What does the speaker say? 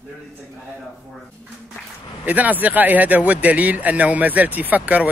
إذا أصدقائي، هذا هو الدليل أنه ما زال تيفكر.